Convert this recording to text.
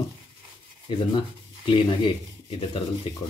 ಇದನ್ನು ಕ್ಲೀನಾಗಿ ಇದೇ ಥರದಲ್ಲಿ ತಿಕ್ಕೊಳ್ಳಿ.